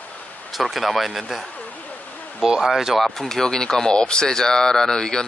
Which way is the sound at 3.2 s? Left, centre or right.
Centre.